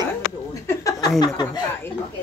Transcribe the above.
Ay, nako.